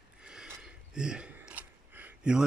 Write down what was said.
You